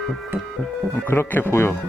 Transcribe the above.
그렇게 보여.